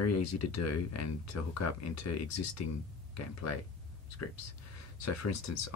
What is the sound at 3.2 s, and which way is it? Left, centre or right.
Speech, left.